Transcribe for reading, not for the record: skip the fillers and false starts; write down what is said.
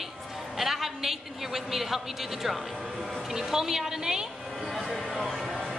And I have Nathan here with me to help me do the drawing. Can you pull me out a name?